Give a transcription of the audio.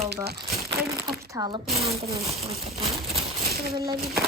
Oldu. Böyle bir popit alıb. Bunu mən deməmişdim həqiqətən. Sonra belə bir